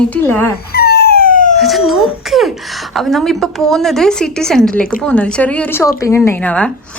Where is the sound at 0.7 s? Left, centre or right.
Left.